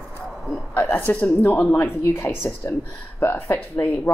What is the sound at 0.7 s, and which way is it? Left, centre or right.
A woman's voice, left.